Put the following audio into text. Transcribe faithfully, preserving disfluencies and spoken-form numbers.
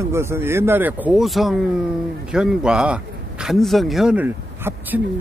것은 옛날에 고성현과 간성현을 합친.